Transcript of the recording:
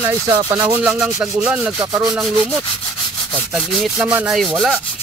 Ay sa panahon lang ng tag-ulan nagkakaroon ng lumot. Pag tag-init naman ay wala.